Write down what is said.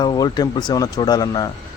Old temples ఏమైనా చూడాలన్నా.